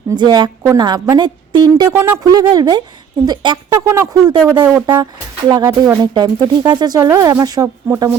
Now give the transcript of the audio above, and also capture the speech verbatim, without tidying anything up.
যে এক কোনা, মানে তিনটে কোনা খুলে ফেলবে, কিন্তু একটা কোনা খুলতে বোধহয় ওটা লাগাতেই অনেক টাইম। তো ঠিক আছে চলো, আমার সব মোটামুটি।